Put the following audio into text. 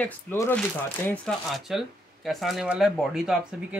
Explore और दिखाते हैं इसका आंचल कैसा आने वाला है। बॉडी तो आप सभी के